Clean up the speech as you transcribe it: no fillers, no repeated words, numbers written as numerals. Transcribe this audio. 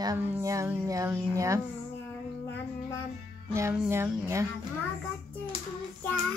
냠냠냠냠. 냠냠. 냠냠냠. 다 먹었습니다.